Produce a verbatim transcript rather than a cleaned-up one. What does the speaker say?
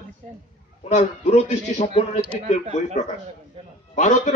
ওনার দূরদৃষ্টি সম্পন্ন নেতৃত্বের বহিঃপ্রকাশ। ভারতের।